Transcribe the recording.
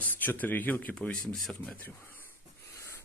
4 гілки по 80 метрів.